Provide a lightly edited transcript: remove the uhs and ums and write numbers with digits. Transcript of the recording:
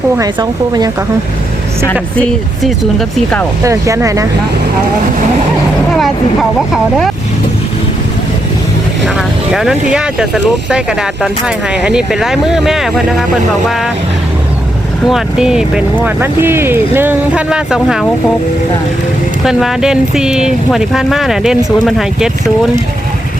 คู่ให้สองคู่เป็นยังก่อน อัน440กับ49 เออเขียนให้นะ เนาะเอาถ้าว่าสีเขาว่าเขาเด้อ นะคะเดี๋ยวนนทิยาจะสรุปใส่กระดาษตอนท้ายให้อันนี้เป็นลายมือแม่เพิ่นนะคะเพิ่นบอกว่า งวดนี้เป็นงวดวันที่1 ธันวาคม2566เพิ่นว่าเด่น4งวดที่ผ่านมาเนี่ยเด่น0มันใหาย70